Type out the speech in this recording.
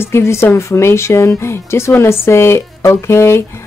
Just gives you some information. Just want to say okay.